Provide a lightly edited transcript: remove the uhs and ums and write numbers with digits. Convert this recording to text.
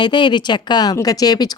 అయితే ఇది చెక్క ఇంకా చేపించు.